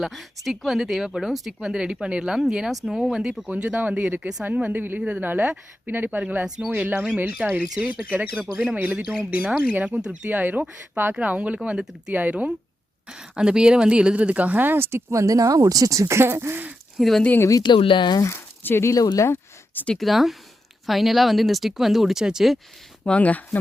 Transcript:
Stick வந்து தேவைப்படும். Stick வந்து ரெடி பண்ணிடலாம். ஏன்னா ஸ்னோ வந்து இப்போ கொஞ்சம் தான் வந்து இருக்குது. சன் வந்து விழுகிறதுனால பின்னாடி பாருங்களேன், ஸ்னோ எல்லாமே மெல்ட் ஆயிருச்சு. இப்போ கிடக்கிறப்போவே நம்ம எழுதிட்டோம் அப்படின்னா எனக்கும் திருப்தி ஆயிரும், பார்க்குற அவங்களுக்கும் வந்து திருப்தி ஆயிரும். அந்த பேரை வந்து எழுதுறதுக்காக ஸ்டிக் வந்து நான் ஒடிச்சிட்ருக்கேன். இது வந்து எங்கள் வீட்டில் உள்ள செடியில் உள்ள ஸ்டிக் தான். ஃபைனலாக வந்து இந்த ஸ்டிக் வந்து ஒடிச்சாச்சு. வாங்க.